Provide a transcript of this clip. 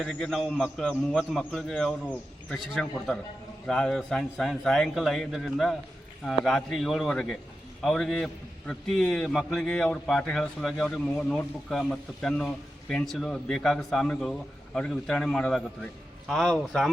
ನಾವು ಮಕ್ಕಳು 30 ಮಕ್ಕಳಿಗೆ ಅವರು ಪ್ರಶಿಕ್ಷಣ ಕೊಡ್ತಾರೆ. ಸಾಯಂಕಾಲ 5ರಿಂದ ರಾತ್ರಿ 7ವರೆಗೆ ಅವರಿಗೆ ಪ್ರತಿ ಮಕ್ಕಳಿಗೆ ಅವರು ಪಾಠ ಹೇಳೋ ಸಲುವಾಗಿ ಅವ್ರಿಗೆ ನೋಟ್ಬುಕ್ಕ ಮತ್ತು ಪೆನ್ನು, ಪೆನ್ಸಿಲು ಬೇಕಾದ ಸಾಮಗ್ರಿಗಳು ಅವರಿಗೆ ವಿತರಣೆ ಮಾಡಲಾಗುತ್ತದೆ. ಆ.